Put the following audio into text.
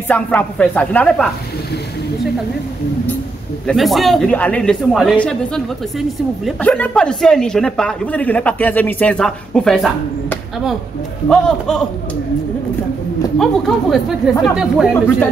500 francs pour faire ça. Je n'en ai pas. Monsieur, calmez-vous. Monsieur. Je dis, allez, laissez-moi aller. J'ai besoin de votre CNI si vous voulez pas. Je n'ai pas de CNI, je n'ai pas. Je vous ai dit que je n'ai pas 15 500 pour faire ça. Ah bon? Oh, oh, oh. Quand vous respectez, respectez-vous, hein, monsieur.